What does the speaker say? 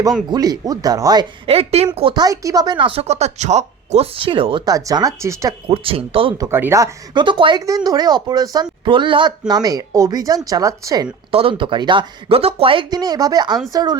এবং গুলি উদ্ধার হয়। এই টিম কোথায় কিভাবে নাশকতার ছক কষছিল তা জানার চেষ্টা করছেন তদন্তকারীরা। গত কয়েকদিন ধরে অপারেশন প্রহ্লাদ নামে অভিযান চালাচ্ছেন তদন্তকারীরা। গত কয়েকদিনে এভাবে আনসারুল্লাহ।